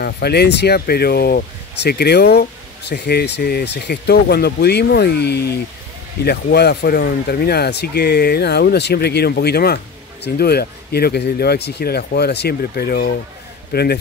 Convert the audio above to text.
Falencia, pero se creó, se gestó cuando pudimos y las jugadas fueron terminadas. Así que nada, uno siempre quiere un poquito más, sin duda, y es lo que se le va a exigir a la jugadora siempre, pero en